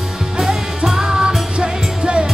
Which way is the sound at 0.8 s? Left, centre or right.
Centre.